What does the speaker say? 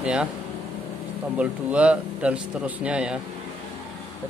Ya, tombol 2 dan seterusnya ya.